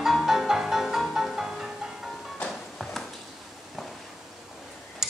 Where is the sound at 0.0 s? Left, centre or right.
Centre.